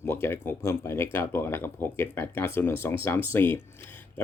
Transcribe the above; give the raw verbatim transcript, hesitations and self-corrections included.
บวกจากเลขหกเพิ่มไปเลขเก้าตัวอะไรครับหกเจ็ดแปดเก้าศูนย์หนึ่งสองสามสี่